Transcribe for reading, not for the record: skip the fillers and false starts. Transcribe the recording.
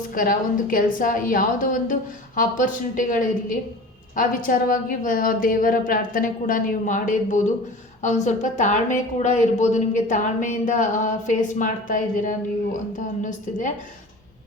ಒಂದು ಕೆಲಸ, ಯಾವುದೋ ಒಂದು ಆಪರ್ಚುನಿಟಿಗಳಿರಲಿ, ಆ ವಿಚಾರವಾಗಿ ದೇವರ ಪ್ರಾರ್ಥನೆ ಕೂಡ ನೀವು ಮಾಡಿರ್ಬೋದು. ಒಂದು ಸ್ವಲ್ಪ ತಾಳ್ಮೆ ಕೂಡ ಇರ್ಬೋದು ನಿಮಗೆ. ತಾಳ್ಮೆಯಿಂದ ಫೇಸ್ ಮಾಡ್ತಾ ಇದ್ದೀರಾ ನೀವು ಅಂತ ಅನ್ನಿಸ್ತಿದೆ.